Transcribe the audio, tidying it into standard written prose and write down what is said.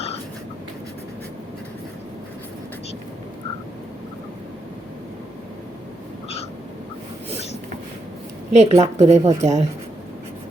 เลขหลักตัวใดพ่อจ๋า